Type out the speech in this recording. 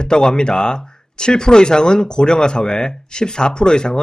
했다고 합니다. 7% 이상은 고령화 사회, 14% 이상은